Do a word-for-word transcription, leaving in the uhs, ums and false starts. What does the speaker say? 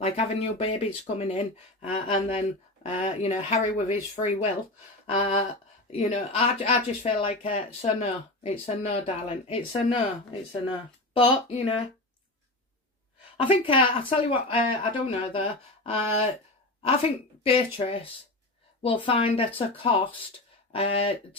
Like having new babies coming in, uh, and then, uh, you know, Harry with his free will. Uh, you know, I, I just feel like uh, it's a no. It's a no, darling. It's a no. It's a no. But, you know, I think, uh, I tell you what, uh, I don't know though. Uh, I think Beatrice will find at a cost uh,